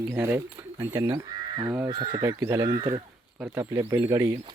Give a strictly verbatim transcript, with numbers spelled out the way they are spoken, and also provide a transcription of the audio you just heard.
घेणार आहे आणि त्यांना अ, साफसफाई झाल्यानंतर परत आपल्या बैलगाडी.